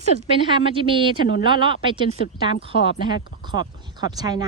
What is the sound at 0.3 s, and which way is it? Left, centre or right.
Speech, centre.